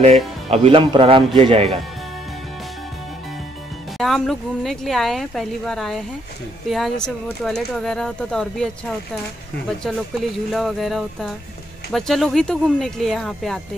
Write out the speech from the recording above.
अविलंब प्रारंभ किया जाएगा। यहाँ हम लोग घूमने के लिए आए हैं, पहली बार आए हैं। तो यहाँ जैसे वो टॉयलेट वगैरह होता तो और भी अच्छा होता है, बच्चा लोग के लिए झूला वगैरह होता है, बच्चा लोग ही तो घूमने के लिए यहाँ पे आते हैं।